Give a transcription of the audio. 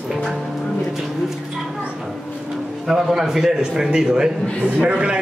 Estaba con alfileres prendido, ¿eh? Pero que la